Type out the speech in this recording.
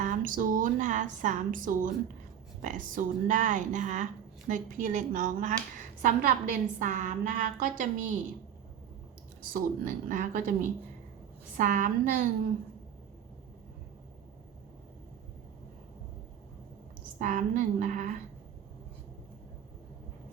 30นะคะ30 80ได้นะคะเลขพี่เลขน้องนะคะสำหรับเด่น3นะคะก็จะมี 01นะคะก็จะมี 31 31นะคะ